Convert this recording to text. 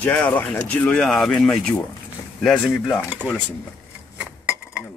جعان راح نأجل له إياها عبين ما يجوع، لازم يبلعهم. كل سيمبا. يلا.